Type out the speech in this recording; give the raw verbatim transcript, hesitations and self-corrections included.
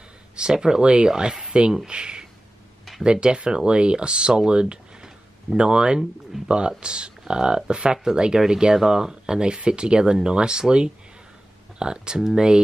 Separately, I think they're definitely a solid nine, but uh, the fact that they go together and they fit together nicely, uh, to me,